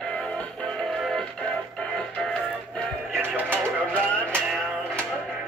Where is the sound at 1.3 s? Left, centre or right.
Centre.